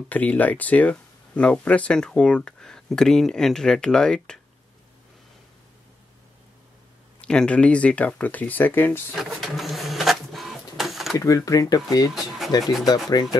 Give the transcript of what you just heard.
Three lights here. Now press and hold green and red light and release it after 3 seconds. It will print a page, that is the printer.